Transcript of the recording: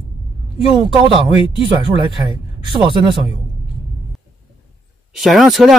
用高档位低转速来开，是否真的省油？想让车辆。